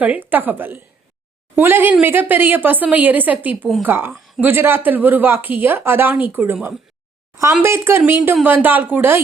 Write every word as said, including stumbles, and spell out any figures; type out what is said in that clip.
தகவல். உலகின் மிகப்பெரிய பசுமை எரிசக்தி பூங்கா குஜராத்தில் உருவாக்கிய அதானி குழுமம். அம்பேத்கர் மீண்டும் வந்தால் கூட.